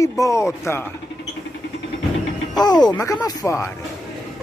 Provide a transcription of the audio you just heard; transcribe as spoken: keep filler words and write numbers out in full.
Botta! Oh, ma che a fare?